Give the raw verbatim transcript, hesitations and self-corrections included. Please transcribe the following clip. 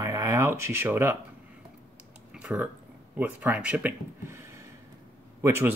My eye out, she showed up for with Prime shipping, which was